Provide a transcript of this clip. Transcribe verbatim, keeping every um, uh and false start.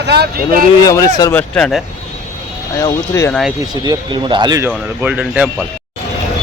પેલું રહ્યું Amritsar bus stand હે. અહીંયા ઉતરી અને અહીંથી સીધું એક કિલોમીટર હાલી જવાનું એટલે ગોલ્ડન ટેમ્પલ.